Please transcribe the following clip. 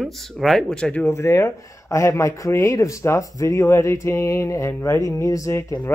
Right, which I do over there. I have my creative stuff, video editing and writing music and